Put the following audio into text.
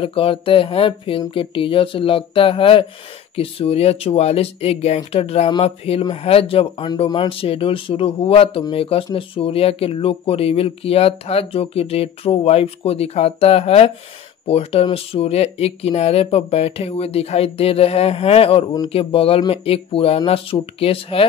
करते हैं। फिल्म के टीजर से लगता है कि सूर्या 44 एक gangster drama film है। जब अंडमान शेड्यूल शुरू हुआ तो मेकर्स ने सूर्या के लुक को रिवील किया था, जो कि रेट्रो वाइब्स को दिखाता है। पोस्टर में सूर्या एक किनारे पर बैठे हुए दिखाई दे रहे हैं और उनके बगल में एक पुराना सूटकेस है।